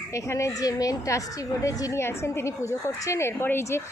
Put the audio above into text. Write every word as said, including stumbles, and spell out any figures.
এখানে যে main trustee বোর্ডে যিনি আছেন তিনি পুজো করছেন। এরপর এই যে।